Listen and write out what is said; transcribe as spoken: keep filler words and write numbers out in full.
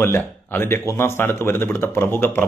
അല്ല. അതിന്റെ ഒന്നാം സ്ഥാനത്ത് വരുന്ന ഇവിടുത്തെ പ്രമുഖ.